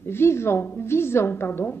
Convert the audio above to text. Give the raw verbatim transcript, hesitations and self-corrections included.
Vivant, visant pardon,